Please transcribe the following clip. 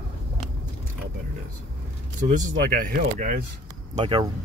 I'll bet it is. So this is like a hill, guys. Like a